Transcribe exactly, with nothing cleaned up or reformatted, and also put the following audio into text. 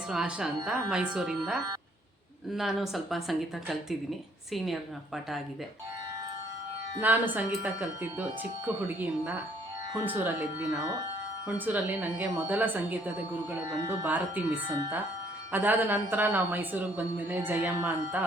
ಹೆಸರು ಆಶಾ ಅಂತ, ಮೈಸೂರಿಂದ. ನಾನು ಸ್ವಲ್ಪ ಸಂಗೀತ ಕಲ್ತಿದ್ದೀನಿ, ಸೀನಿಯರ್ ಪಾಠ ಆಗಿದೆ. ನಾನು ಸಂಗೀತ ಕಲ್ತಿದ್ದು ಚಿಕ್ಕ ಹುಡುಗಿಯಿಂದ. ಹುಣಸೂರಲ್ಲಿದ್ವಿ ನಾವು. ಹುಣಸೂರಲ್ಲಿ ನನಗೆ ಮೊದಲ ಸಂಗೀತದ ಗುರುಗಳು ಬಂದು ಭಾರತಿ ಮಿಸ್ ಅಂತ. ಅದಾದ ನಂತರ ನಾವು ಮೈಸೂರಿಗೆ ಬಂದಮೇಲೆ ಜಯಮ್ಮ ಅಂತ.